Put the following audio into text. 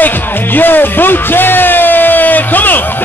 Your booty. Come on.